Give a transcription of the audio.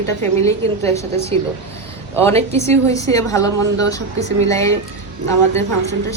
Family কিন্তু একসাথে ছিল। অনেক কিছুই হয়েছে, ভালো মন্দ সবকিছু মিলাই আমাদের ফাংশনটা।